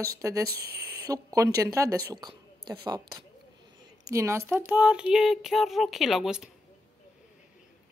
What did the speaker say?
De suc concentrat de suc, de fapt, din asta, dar e chiar ok la gust.